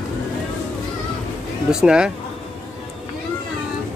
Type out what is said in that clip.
Bus na?